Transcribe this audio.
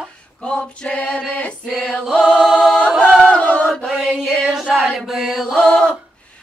Коп через село, то й не жаль было.